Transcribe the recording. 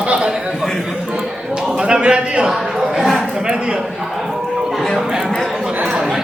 เขาทำไม่ได้ที่เหรอ ทำไม่ได้ที่เหรอ